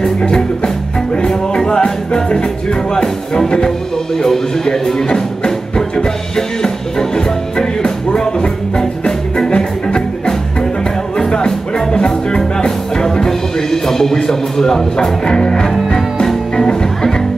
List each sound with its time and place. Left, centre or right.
0.0 s music: centre